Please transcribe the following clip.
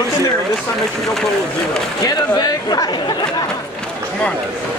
Look in there. This time make sure you don't put a zero. Get him, Vic! Come on.